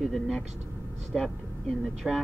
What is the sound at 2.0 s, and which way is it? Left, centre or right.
Speech, centre.